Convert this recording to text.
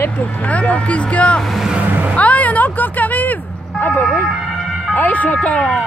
Hein, pour qu'ils se garent. Ah, il y en a encore qui arrivent. Ah bah oui. Ah, ils sont en...